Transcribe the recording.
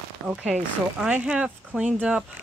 Okay, so I have cleaned up.